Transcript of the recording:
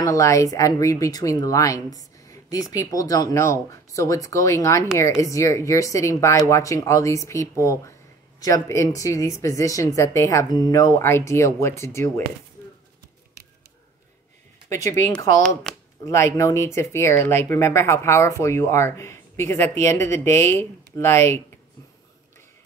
Analyze and read between the lines. These people don't know. So what's going on here is you're sitting by watching all these people jump into these positions that they have no idea what to do with. But you're being called, like, no need to fear. Like, remember how powerful you are. Because at the end of the day, like,